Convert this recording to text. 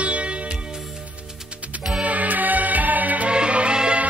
(no speech)